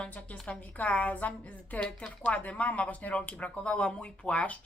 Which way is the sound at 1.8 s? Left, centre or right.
Left.